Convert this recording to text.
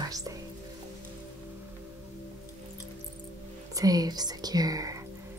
Are safe. Safe, secure.